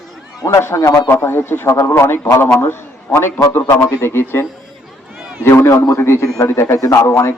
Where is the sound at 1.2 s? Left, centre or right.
Left.